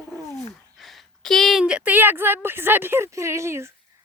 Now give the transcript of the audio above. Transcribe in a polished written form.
Кінь, ти як забір переліз?